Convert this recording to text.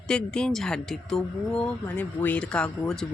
প্রত্যেক দিন ঝাড় দিই, তবুও মানে বইয়ের কাগজ।